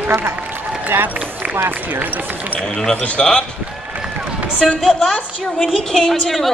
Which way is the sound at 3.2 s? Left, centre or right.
Centre.